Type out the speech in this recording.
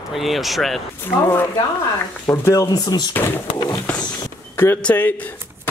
We're gonna go shred. Oh my gosh. We're building some skateboards. Grip tape.